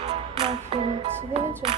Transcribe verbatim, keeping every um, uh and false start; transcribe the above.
না খেলছি, দেখেছো?